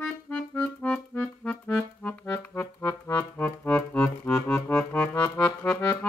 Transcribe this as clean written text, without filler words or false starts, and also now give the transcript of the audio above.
(no speech)